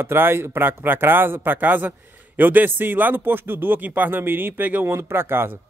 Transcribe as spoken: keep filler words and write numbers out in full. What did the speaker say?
Trás, pra, pra casa, pra casa. Eu desci lá no posto Dudu, aqui em Parnamirim, e peguei um ônibus pra casa.